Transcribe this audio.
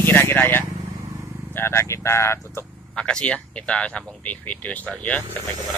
Kira-kira ya cara kita tutup. Makasih ya, kita sambung di video selanjutnya. Assalamualaikum.